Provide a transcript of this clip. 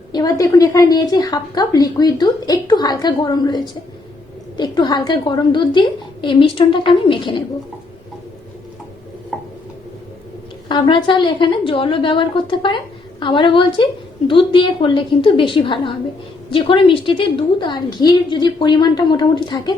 এবার দেখুন এখানে নিয়েছি half cup liquid দুধ, একটু হালকা গরম রয়েছে। একটু হালকা গরম দুধ দিয়ে এই মিশ্রণটাকে আমি মেখে নেব। আপনারা চাইলে এখানে জলও ব্যবহার করতে পারেন। আবারও বলছি, দুধ দিয়ে করলে কিন্তু বেশি ভালো হবে। যে কোনো মিষ্টিতে দুধ আর ঘির যদি পরিমাণটা মোটামুটি থাকে।